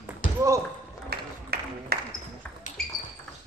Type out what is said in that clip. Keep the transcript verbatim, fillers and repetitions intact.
Go.